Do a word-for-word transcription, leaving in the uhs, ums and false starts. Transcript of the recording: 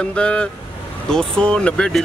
अंदर दो सौ नब्बे।